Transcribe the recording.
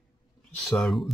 So